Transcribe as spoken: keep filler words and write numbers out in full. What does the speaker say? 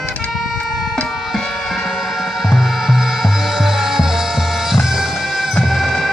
(no speech)